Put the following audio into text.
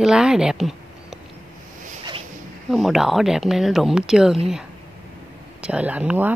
Cái lá đẹp, nó màu đỏ đẹp nên nó rụng hết trơn nha. Trời lạnh quá.